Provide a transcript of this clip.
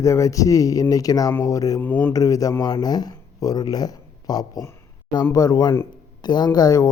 இதை வச்சு இன்றைக்கி நாம் ஒரு 3 விதமான பொருளை பார்ப்போம். நம்பர் 1, தேங்காய்.